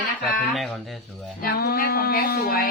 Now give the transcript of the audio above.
นะคะ จากคุณแม่ของแท้สวย จากคุณแม่ของแท้สวย